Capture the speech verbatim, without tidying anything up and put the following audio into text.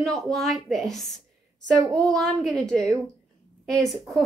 Not like this. So all I'm gonna do is cut.